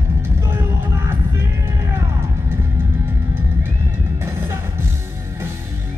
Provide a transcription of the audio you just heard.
Do you wanna see?